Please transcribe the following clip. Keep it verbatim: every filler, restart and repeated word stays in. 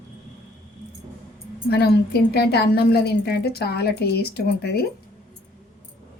మనం తింటంటే, అన్నంలో తింటంటే చాలా టేస్ట్గా ఉంటుంది.